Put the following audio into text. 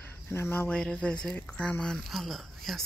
And on my way to visit Grandma and oh look, yes.